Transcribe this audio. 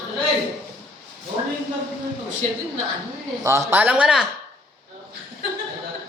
Siya din na ano eh. Oh, paalam ka na.